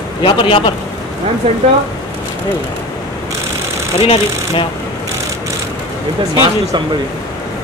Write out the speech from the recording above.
यहाँ पर, यहाँ पर। Ma'am centre. अरे करीना जी, मैं Give that mask to somebody.